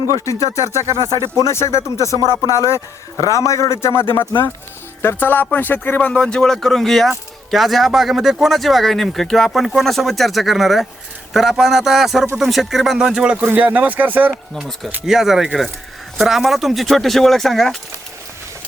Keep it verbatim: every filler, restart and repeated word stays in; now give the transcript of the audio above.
गोष्टींच्या चर्चा करण्यासाठी पुन्हा एकदा तुमच्या समोर आपण आलोय रामा ॲग्रोटेकच्या माध्यमातून. तर चला, आपण शेतकरी बांधवांची ओळख करून घेऊया की आज ह्या बागेमध्ये कोणाची बाग आहे नेमकं किंवा आपण कोणासोबत चर्चा करणार आहे. तर आपण आता सर्वप्रथम शेतकरी बांधवांची ओळख करून घ्या. नमस्कार सर. नमस्कार. या जरा इकडं. तर आम्हाला तुमची छोटीशी ओळख सांगा.